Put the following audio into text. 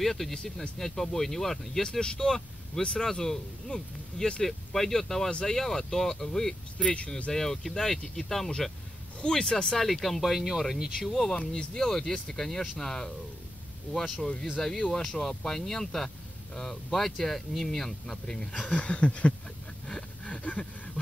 Действительно снять побои, неважно. Если что, вы сразу, ну, если пойдет на вас заява, то вы встречную заяву кидаете, и там уже хуй сосали комбайнеры, ничего вам не сделают, если, конечно, у вашего визави, у вашего оппонента батя не мент, например.